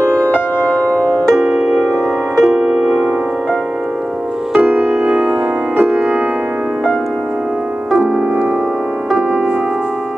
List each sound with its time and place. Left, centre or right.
0.8 s music: right
2.5 s music: right
4.6 s music: right
5.0 s music: right
7.9 s music: centre